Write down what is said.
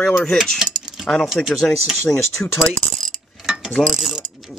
Trailer hitch. I don't think there's any such thing as too tight. As long as you don't